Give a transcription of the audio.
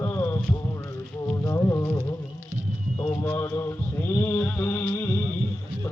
ভুলবো না তোমার স্মৃতি।